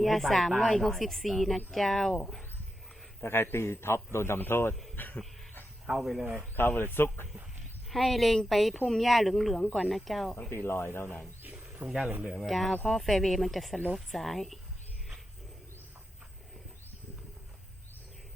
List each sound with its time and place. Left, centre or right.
0.0 s speech: centre
3.2 s a man's voice: left
4.7 s speech: centre
6.6 s speech: left
7.9 s speech: centre
10.5 s speech: left
11.0 s speech: left
11.8 s speech: right
12.3 s speech: centre